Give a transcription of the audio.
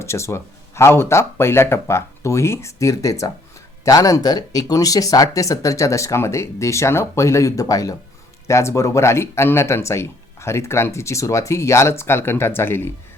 वर्चस्व. हा होता पहिला टप्पा, तोही स्थिरतेचा. त्यानंतर 1960 ते 70च्या दशकामध्ये देशानं पहिलं युद्ध पाहिलं. त्याचबरोबर आली अन्नटंचाई. हरित क्रांतीची सुरुवात ही याच कालखंडात झालेली.